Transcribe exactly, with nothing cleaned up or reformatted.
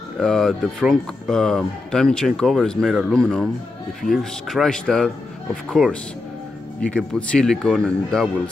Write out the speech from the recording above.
Uh, the front, um, timing chain cover is made of aluminum. If you scratch that, of course, you can put silicone and that will